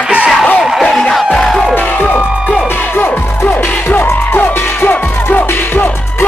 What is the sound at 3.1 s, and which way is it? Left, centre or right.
Music, left.